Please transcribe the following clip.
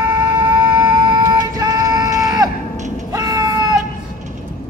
Hands!